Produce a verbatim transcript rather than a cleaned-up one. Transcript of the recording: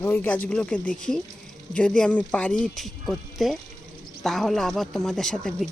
ওই গাছগুলোকে দেখি, যদি আমি পারি ঠিক করতে, তাহলে আবার তোমাদের সাথে।